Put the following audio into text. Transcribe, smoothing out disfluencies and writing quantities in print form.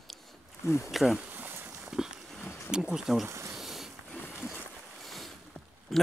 Какая вкусная уже.